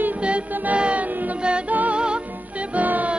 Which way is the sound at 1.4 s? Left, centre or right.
Right.